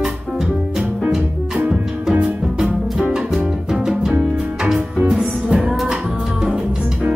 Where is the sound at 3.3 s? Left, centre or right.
Centre.